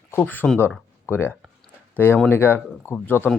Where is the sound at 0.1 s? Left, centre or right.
Left.